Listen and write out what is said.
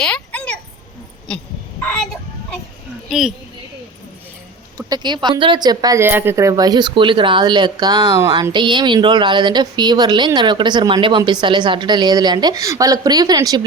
పుట్టకి ముందులో చెప్పా జయాకి, రేపు వైషు స్కూల్కి రాదులే అక్క అంటే, ఏమి ఇన్ని రోజులు రాలేదంటే ఫీవర్లే, ఇంకా ఒకటేసారి మండే పంపిస్తాలే, సాటర్డే లేదులే అంటే వాళ్ళకి ప్రీ ఫ్రెండ్షిప్.